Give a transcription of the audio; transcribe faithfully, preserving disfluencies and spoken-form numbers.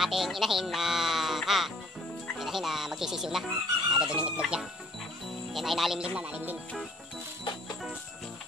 Ating inahin na, ah, inahin na magsisisiw na. Nando doon yung itlog niya. Yan ay nalimlim na, nalimlim.